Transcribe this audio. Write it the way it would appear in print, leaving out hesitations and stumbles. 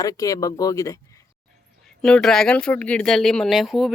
ಮರಕ್ಕೆ ಬಗ್ಗೋಗಿದೆ. ಇನ್ನು dragon fruit ಗಿಡದಲ್ಲಿ ಮೊನ್ನೆ ಹೂ.